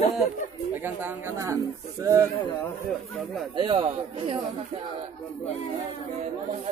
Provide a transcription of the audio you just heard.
Pegang tangan kanan. Set. Ayo. Oke.